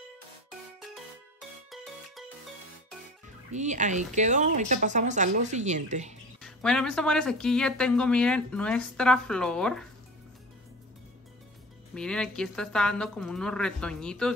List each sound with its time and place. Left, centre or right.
1.7 s music: centre
3.5 s speech: right
6.4 s a woman's voice: centre
11.9 s a woman's voice: centre